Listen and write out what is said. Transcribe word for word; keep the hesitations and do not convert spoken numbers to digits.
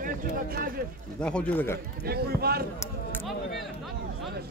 Ne hoca da.